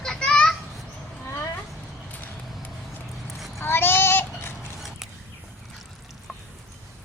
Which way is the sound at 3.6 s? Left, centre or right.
Left.